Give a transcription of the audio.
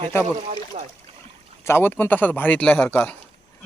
येता बघ, चावत पण तसाच भारीतल्यासारखा.